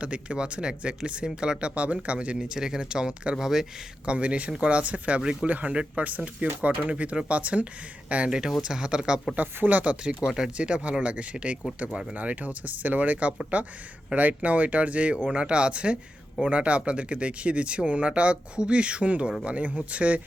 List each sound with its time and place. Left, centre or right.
0.0 s speech: right
1.7 s speech: right; by 3.3 s centre
3.3 s speech: centre
4.0 s speech: right
5.2 s speech: centre
5.5 s speech: right
8.6 s speech: right
9.6 s speech: right
9.9 s speech: right
10.6 s speech: right